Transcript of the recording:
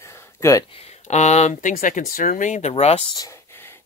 Good. Things that concern me, the rust.